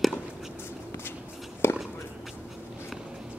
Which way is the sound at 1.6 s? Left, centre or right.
Left.